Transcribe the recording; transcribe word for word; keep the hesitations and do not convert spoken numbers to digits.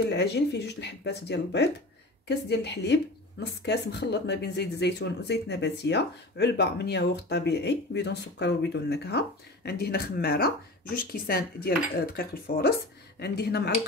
العجين فيه جوج الحبات ديال البيض، كاس ديال الحليب، نص كاس مخلط ما بين زيت الزيتون وزيت نباتيه، علبة من ياغورت طبيعي بدون سكر وبدون نكهة. عندي هنا خمارة، جوج كيسان ديال دقيق الفورص، عندي هنا معلقه.